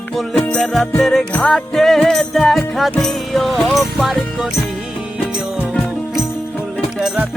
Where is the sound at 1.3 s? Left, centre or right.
Centre.